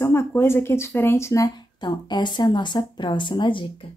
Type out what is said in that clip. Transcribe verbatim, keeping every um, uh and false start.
Uma coisa que é diferente, né? Então, essa é a nossa próxima dica.